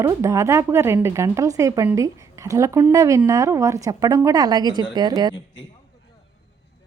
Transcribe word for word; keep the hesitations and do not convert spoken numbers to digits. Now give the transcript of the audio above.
దాదాపుగా రెండు గంటల సేపు అండి కదలకుండా విన్నారు. వారు చెప్పడం కూడా అలాగే చెప్పారు. విజ్ఞప్తి.